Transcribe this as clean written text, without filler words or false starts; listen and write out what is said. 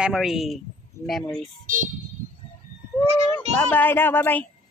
Memories. Bye-bye daw, bye-bye.